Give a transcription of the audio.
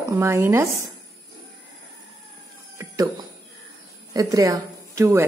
Minus 2 എത്രയാ? 2l.